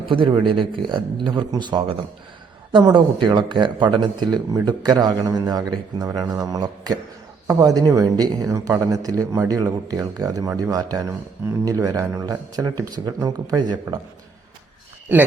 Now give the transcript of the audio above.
പുതിയൊരു വീഡിയോയിലേക്ക് എല്ലാവർക്കും സ്വാഗതം. നമ്മുടെ കുട്ടികളൊക്കെ പഠനത്തിൽ മിടുക്കരാകണമെന്ന് ആഗ്രഹിക്കുന്നവരാണ് നമ്മളൊക്കെ. അപ്പോൾ അതിനുവേണ്ടി പഠനത്തിൽ മടിയുള്ള കുട്ടികൾക്ക് അത് മടി മാറ്റാനും മുന്നിൽ വരാനുള്ള ചില ടിപ്സുകൾ നമുക്ക് പരിചയപ്പെടാം.